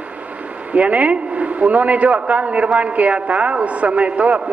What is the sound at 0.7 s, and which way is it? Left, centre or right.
A man's voice, right.